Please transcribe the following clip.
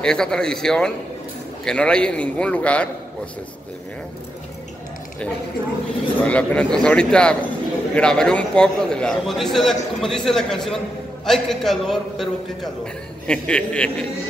Esta tradición, que no la hay en ningún lugar, pues mira, vale la pena. Entonces ahorita grabaré un poco de la... Como dice la canción, ay, qué calor, pero qué calor.